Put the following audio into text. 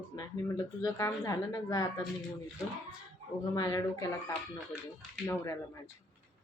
नाही. मी म्हटलं, तुझं काम झालं ना, जा आता निघून इथून, उगं माझ्या डोक्याला ताप नको देऊ, नवऱ्याला माझ्या.